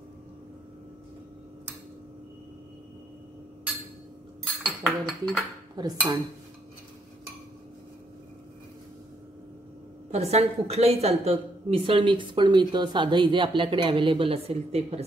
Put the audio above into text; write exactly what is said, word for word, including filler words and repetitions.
त्याच्यावरती फरसाण, फरसाण कुठलंही चालतं, मिसळ मिक्स पण मिळतं, साधंही जे आपल्याकडे अवेलेबल असेल ते फरसाण.